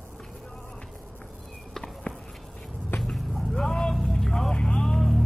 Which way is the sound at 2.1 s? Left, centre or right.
Left.